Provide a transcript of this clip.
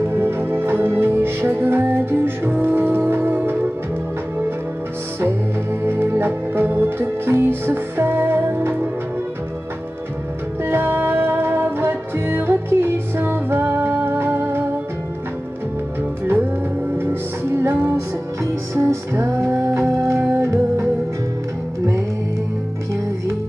Premier chagrin du jour, c'est la porte qui se ferme, la voiture qui s'en va, le silence qui s'installe, mais bien vite.